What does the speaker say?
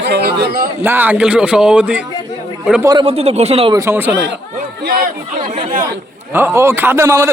না, আঙ্কেল সভাপতি, ওটা পরবর্তীতে ঘোষণা হবে, সমস্যা নাই। হ্যাঁ, ও খাদেম আমাদের।